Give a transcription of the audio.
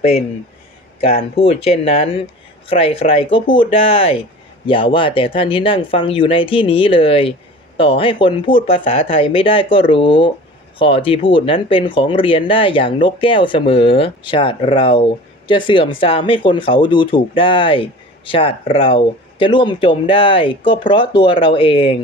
เป็น การพูดเช่นนั้น ใครๆก็พูดได้ อย่าว่าแต่ท่านที่นั่งฟังอยู่ในที่นี้เลย ต่อให้คนพูดภาษาไทยไม่ได้ก็รู้ ข้อที่พูดนั้นเป็นของเรียนได้อย่างนกแก้วเสมอ ชาติเราจะเสื่อมทรามให้คนเขาดูถูกได้ ชาติเราจะล่มจมได้ก็เพราะตัวเราเอง